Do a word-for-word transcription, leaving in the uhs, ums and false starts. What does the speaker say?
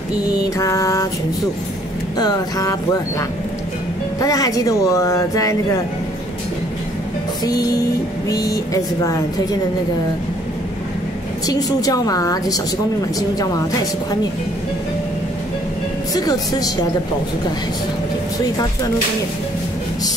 一，它全素；二，它不会很辣。大家还记得我在那个 C V S 版推荐的那个青酥椒麻，就小时光面版青酥椒麻，它也是宽面，这个吃起来的饱足感还是好点，所以它虽然都是宽面。